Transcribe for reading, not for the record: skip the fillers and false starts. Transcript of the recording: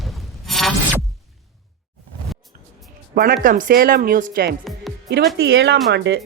வணக்கம். Salem news times. 27ஆம் ஆண்டு.